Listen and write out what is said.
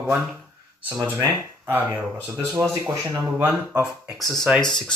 1 समझ में आ गया होगा। So this was the question number 1 of exercise 6.